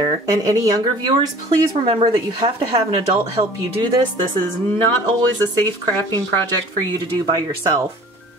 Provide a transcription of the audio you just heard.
And any younger viewers, please remember that you have to have an adult help you do this. This is not always a safe crafting project for you to do by yourself.